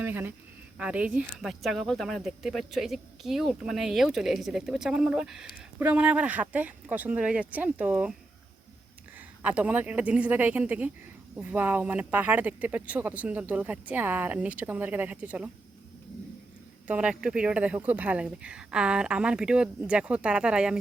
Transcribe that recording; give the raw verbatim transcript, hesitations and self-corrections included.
এখানে। আর এই যে বাচ্চা গোপাল তোমরা দেখতে পাচ্ছ, এই যে কিউট, মানে এও চলে এসেছে, দেখতে পাচ্ছ। আমার মনে হয় পুরো মানে আমার হাতে কত সুন্দর হয়ে যাচ্ছে। তো আর তোমাদেরকে একটা জিনিস দেখা এখান থেকে, ওয়াও, মানে পাহাড় দেখতে পাচ্ছ কত সুন্দর দোল খাচ্ছে। আর নিচটা তোমাদেরকে দেখাচ্ছি, চলো তোমরা একটু ভিডিওটা দেখো, খুব ভালো লাগবে। আর আমার ভিডিও দেখো তারা তারাই আমি।